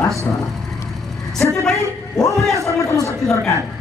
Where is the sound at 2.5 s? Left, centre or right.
Left.